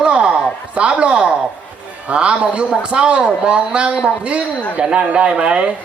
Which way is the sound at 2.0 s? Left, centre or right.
Right.